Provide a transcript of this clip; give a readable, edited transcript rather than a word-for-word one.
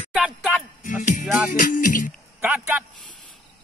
Cut, cut. As ya te. Cut, cut.